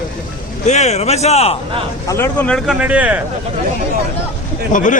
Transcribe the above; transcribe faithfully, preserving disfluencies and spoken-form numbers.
ಏ ರಮೇಶ, ಅಲ್ಲಿ ನಡ್ಕೊಂಡು ನಡ್ಕೊಂಡು ನಡಿ. ಬನ್ನಿ.